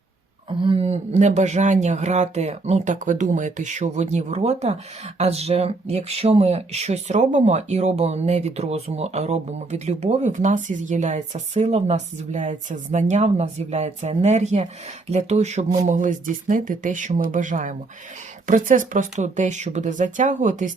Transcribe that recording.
Небажання грати, ну так ви думаєте, що в одні ворота, адже якщо ми щось робимо і робимо не від розуму, а робимо від любові, в нас і з'являється сила, в нас з'являється знання, в нас з'являється енергія для того, щоб ми могли здійснити те, що ми бажаємо. Процес просто дещо буде затягуватись.